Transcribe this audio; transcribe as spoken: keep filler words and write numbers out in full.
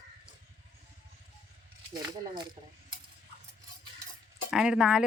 വലുതെല്ലാം വാരിക്കളയാം. അതിനൊരു നാല്.